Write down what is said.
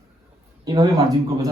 এভাবে মার্জিন করবো।